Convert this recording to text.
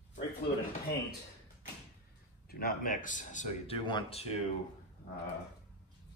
Brake fluid and paint do not mix, so you do want to